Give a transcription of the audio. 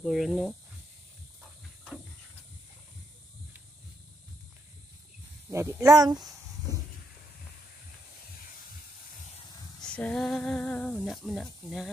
Siguro, no? Dali lang. So, una, una, una.